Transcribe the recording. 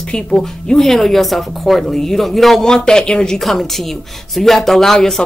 People, you handle yourself accordingly. You don't want that energy coming to you. So you have to allow yourself.